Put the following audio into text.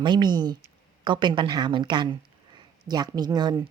ไม่มีก็เป็นปัญหาเหมือนกัน อยากมีเงิน